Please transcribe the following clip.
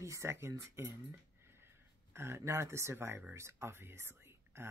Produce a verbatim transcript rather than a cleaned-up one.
Seconds in, uh, not at the survivors, obviously. Uh,